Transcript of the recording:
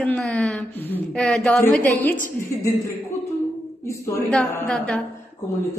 De la noi de aici. Din trecutul istoric. Da. Comunității.